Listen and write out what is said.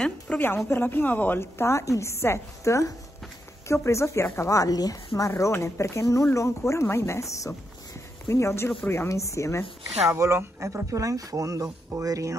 Proviamo per la prima volta il set che ho preso a Fieracavalli, marrone, perché non l'ho ancora mai messo. Quindi oggi lo proviamo insieme. Cavolo, è proprio là in fondo, poverino.